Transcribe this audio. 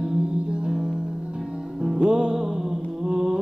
Oh.